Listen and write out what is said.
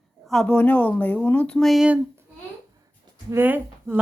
Abone olmayı unutmayın. Ve